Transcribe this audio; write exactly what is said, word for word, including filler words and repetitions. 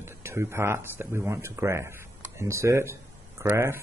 The two parts that we want to graph. Insert, graph.